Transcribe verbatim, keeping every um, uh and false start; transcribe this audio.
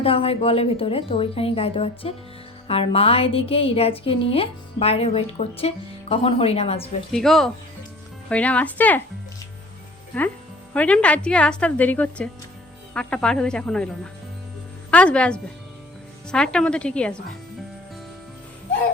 দেওয়া হয় গোয়ালের ভেতরে, তো ওইখানেই গায়ে দেওয়াচ্ছে। আর মা এদিকে ইরাজকে নিয়ে বাইরে ওয়েট করছে কখন হরিনাম আসবে। কি গো, হরিনাম আসছে? হ্যাঁ, হরিনামটা আজকে আসতে দেরি করছে, আটটা পার হয়ে গেছে, এখনও এলো না। আসবে আসবে, সাড়ে আটটার মধ্যে ঠিকই আসবে।